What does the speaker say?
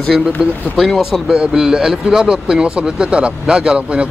زين تعطيني وصل بال1000 دولار لو تعطيني وصل بال 3000؟ لا، قال اعطيني.